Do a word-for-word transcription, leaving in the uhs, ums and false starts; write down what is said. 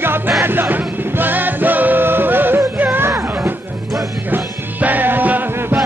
Got bad luck. Bad luck, yeah. What you got? Bad luck.